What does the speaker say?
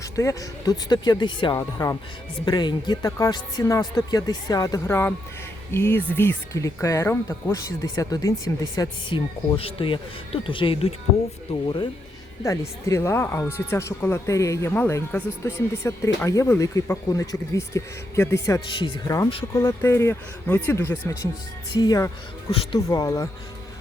Коштує тут 150 грам. З бренді така ж ціна 150 грам. І з віскі лікером також 61,77 коштує. Тут вже йдуть повтори. Далі стріла, а ось оця шоколатерія є маленька за 173, а є великий пакуночок 256 грам шоколатерія. Ну, оці дуже смачні, ці я куштувала.